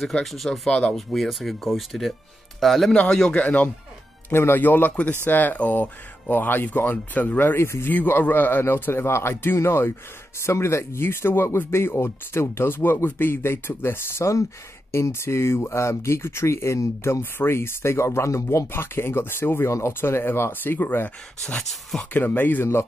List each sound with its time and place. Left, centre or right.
0.0 s a man's voice: centre
4.3 s speech: left
18.7 s speech: left
21.5 s speech: centre
22.1 s speech: left